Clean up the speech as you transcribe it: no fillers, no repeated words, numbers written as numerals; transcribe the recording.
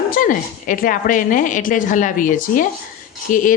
છે ને, એટલે આપણે એને એટલે જ હલાવીએ છીએ કે એ.